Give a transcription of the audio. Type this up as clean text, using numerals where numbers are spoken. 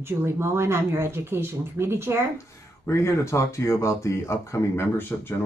Julie Moen, I'm your Education Committee Chair. We're here to talk to you about the upcoming membership general